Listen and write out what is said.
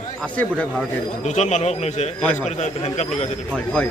আছে বোধহয় ভাড়াতীয়া দুজন। দুজন মানুহক নিছে, হয়। হেণ্ডকাপ লগাইছে। হয়।